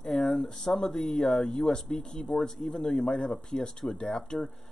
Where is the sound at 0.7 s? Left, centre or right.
Centre.